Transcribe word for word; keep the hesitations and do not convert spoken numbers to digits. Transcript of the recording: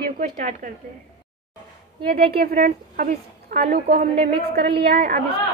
Video को start करते हैं। ये देखिए फ्रेंड्स, अब इस आलू को हमने मिक्स कर लिया है। अब इस।